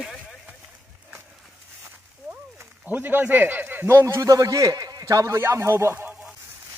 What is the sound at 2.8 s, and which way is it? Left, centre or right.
Speech, right.